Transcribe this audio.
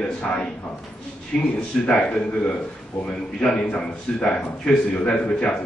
的差异哈，青年世代跟这个我们比较年长的世代哈，确实有在这个价值。